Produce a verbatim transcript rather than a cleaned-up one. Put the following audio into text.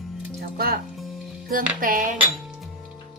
แล้วก็เครื่องแกง